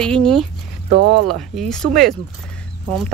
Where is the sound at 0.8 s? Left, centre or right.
Right.